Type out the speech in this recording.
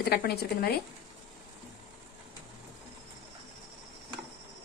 Cut பண்ணி வச்சிருக்கேன் இந்த மாதிரி.